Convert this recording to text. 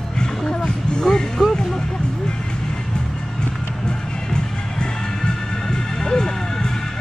Coupe, coupe.